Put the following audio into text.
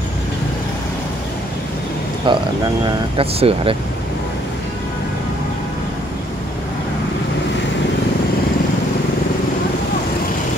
Thợ đang cắt sửa đây.